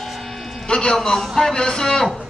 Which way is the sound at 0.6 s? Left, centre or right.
Left.